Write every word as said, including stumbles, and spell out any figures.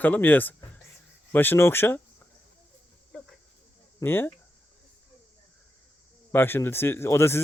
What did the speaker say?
Bakalım, yes. Başını okşa. Yok. Niye? Bak şimdi si- o da sizi.